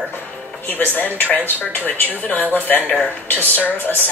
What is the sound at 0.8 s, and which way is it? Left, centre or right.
Speech, left.